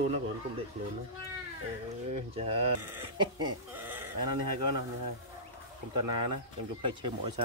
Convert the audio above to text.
ណាកូនកុំដេកខ្លួនណាអឺចាអានេះហើយកូននេះហើយកុំតណាណាខ្ញុំយកផ្លែឈើមកឲ្យ។